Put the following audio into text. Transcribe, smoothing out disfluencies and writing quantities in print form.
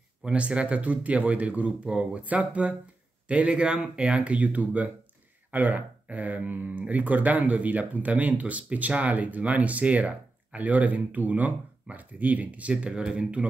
Buona serata a tutti, a voi del gruppo WhatsApp, Telegram e anche YouTube. Allora, ricordandovi l'appuntamento speciale domani sera alle ore 21, martedì 27 alle ore 21.